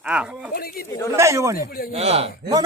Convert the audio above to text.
อ้าว ได้อยู่บ่นี่